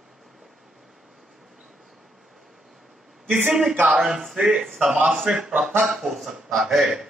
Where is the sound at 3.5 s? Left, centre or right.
Centre.